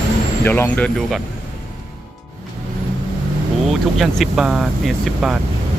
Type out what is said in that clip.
เดี๋ยวลองเดินดูก่อน โอ้ทุกอย่าง10 บาทเนี่ย10 บาท